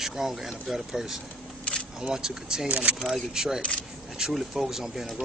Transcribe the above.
Stronger and a better person. I want to continue on a positive track and truly focus on being a